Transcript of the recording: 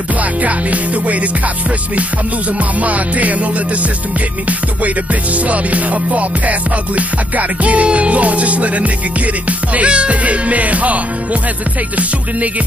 Block got me, the way these cops frisk me, I'm losing my mind, damn, don't let the system get me. The way the bitches love me, I'm far past ugly, I gotta get it. Lord, just let a nigga get it. Nate the hitman hard, won't hesitate to shoot a nigga.